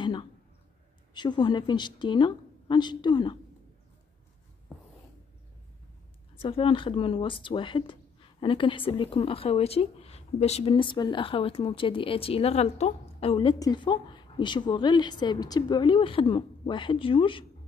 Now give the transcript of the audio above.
هنا شوفوا هنا فين شدينا، غنشدو هنا صافي. غنخدموا الوسط واحد. أنا كنحسب لكم اخواتي باش بالنسبة للاخوات المبتدئات الا غلطوا او لا تلفوا يشوفوا غير الحساب يتبعوا عليه ويخدموا. واحد جوج.